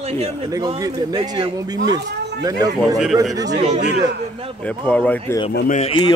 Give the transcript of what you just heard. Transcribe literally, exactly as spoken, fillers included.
Yeah. And they gonna get that next year. It won't be missed. Nothing else missed the That part right there. rest of this year. Get it. That part right there. My man E.